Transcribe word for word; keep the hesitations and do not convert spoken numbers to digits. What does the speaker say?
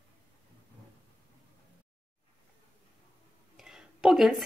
Bugün